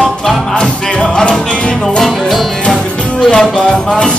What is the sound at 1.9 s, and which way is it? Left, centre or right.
Music, centre.